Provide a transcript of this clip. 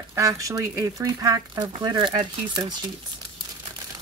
Actually a 3-pack of glitter adhesive sheets.